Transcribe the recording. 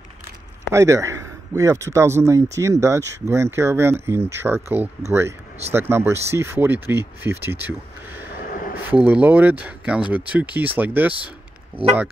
Hi there, we have 2019 Dodge Grand Caravan in charcoal gray, stock number C4352. Fully loaded, comes with two keys like this, lock.